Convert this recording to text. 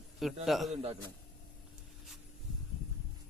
ഇട്ട. ഉണ്ടാക്കണേ.